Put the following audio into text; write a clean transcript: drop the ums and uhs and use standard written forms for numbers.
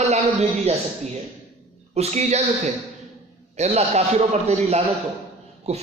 लानत भेजी जा सकती है, उसकी इजाज़त है। अल्लाह काफिरों पर तेरी लानत हो।